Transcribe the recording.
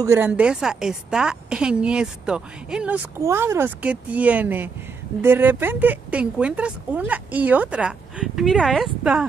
Su grandeza está en esto, en los cuadros que tiene. De repente te encuentras una y otra. Mira esta.